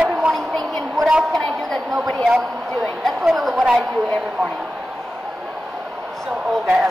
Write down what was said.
Every morning thinking, what else can I do that nobody else is doing? That's literally what I do every morning. So Olga,